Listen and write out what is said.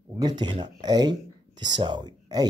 وقلت هنا A تساوي A.